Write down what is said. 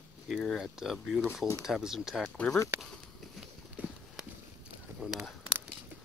Here at the beautiful Tabusintac River. I'm gonna